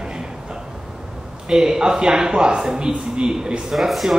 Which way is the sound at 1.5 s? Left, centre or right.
Centre.